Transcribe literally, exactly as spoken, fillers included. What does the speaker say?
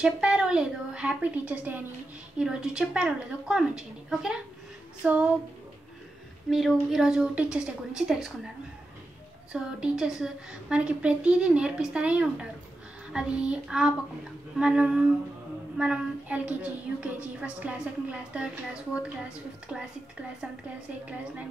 చెప్పారో లేదో happy teachers day అని ఈరోజు చెప్పారో లేదో కామెంట్ చేయండి, ఓకేనా? సో మీరు ఈరోజు టీచర్స్ డే గురించి తెలుసుకున్నారు. సో టీచర్స్ మనకి ప్రతిదీ నేర్పిస్తూనే ఉంటారు, అది ఆపకుండా. మనం మనం L K G, U K G, first class, second class, third class, fourth class, fifth class, sixth class, seventh class, eighth class, ninth.